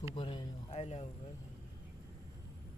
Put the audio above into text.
ઉપર. I love.